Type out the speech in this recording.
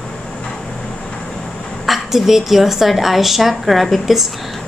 Activate your third eye chakra, because